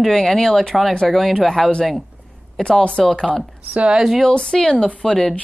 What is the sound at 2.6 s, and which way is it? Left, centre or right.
Speech, left.